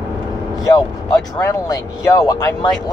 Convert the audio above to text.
Yo, adrenaline, yo, I might